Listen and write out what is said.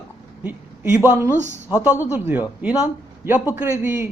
İBAN'ınız hatalıdır diyor. İnan Yapı Kredi.